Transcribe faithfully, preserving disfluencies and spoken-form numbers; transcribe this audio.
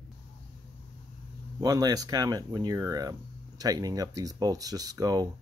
One last comment when you're uh, tightening up these bolts, just go